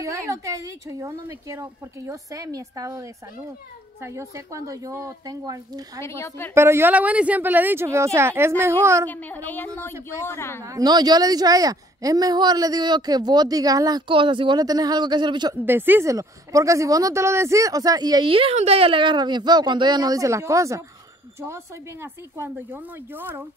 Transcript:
Yo es lo que he dicho, yo no me quiero, porque yo sé mi estado de salud. O sea, yo sé cuando yo tengo algo así. Pero yo a la Wendy siempre le he dicho, o sea, es mejor. Que ellas no lloran. No, yo le he dicho a ella, es mejor, le digo yo, que vos digas las cosas. Si vos le tenés algo que hacer al bicho, decíselo. Porque si vos no te lo decís, o sea, y ahí es donde ella le agarra bien feo, cuando ella no dice las cosas. Yo soy bien así, cuando yo no lloro,